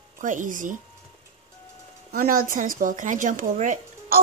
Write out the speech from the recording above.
Quite easy. Oh no, the tennis ball. Can I jump over it?